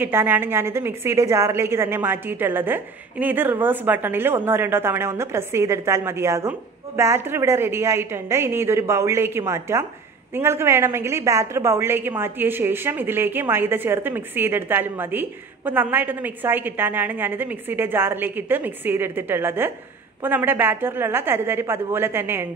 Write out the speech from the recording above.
കിട്ടാനാണ് ഞാനിത് മിക്സിയുടെ ജാറിലേക്ക് തന്നെ മാറ്റിയിട്ടുള്ളത്. ഇനി ഇത് റിവേഴ്സ് ബട്ടണിൽ ഒന്നോ രണ്ടോ തവണ ഒന്ന് പ്രസ് ചെയ്തെടുത്താൽ മതിയാകും. ബാറ്റർ ഇവിടെ റെഡി ആയിട്ടുണ്ട്. ഇനി ഇതൊരു ബൗളിലേക്ക് മാറ്റാം. നിങ്ങൾക്ക് വേണമെങ്കിൽ ഈ ബാറ്റർ ബൗളിലേക്ക് മാറ്റിയ ശേഷം ഇതിലേക്ക് മൈദ ചേർത്ത് മിക്സ് ചെയ്തെടുത്താലും മതി. അപ്പോൾ നന്നായിട്ടൊന്ന് മിക്സായി കിട്ടാനാണ് ഞാനിത് മിക്സിയുടെ ജാറിലേക്കിട്ട് മിക്സ് ചെയ്തെടുത്തിട്ടുള്ളത്. അപ്പോൾ നമ്മുടെ ബാറ്ററിലുള്ള തരിതരിപ്പ് അതുപോലെ തന്നെ ഉണ്ട്.